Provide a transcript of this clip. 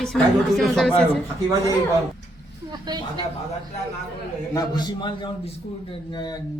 তাই তো তুমি তো সবাই ফাঁকিবাজি বাজারটা না করলে। না, ভুসি মাল যেমন বিস্কুট।